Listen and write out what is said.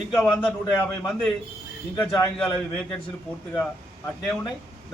ఇంకా 100-150 మంది ఇంకా జాయిన్ కావాలి. వేకెన్సీలు పూర్తిగా అట్నే ఉన్నాయి.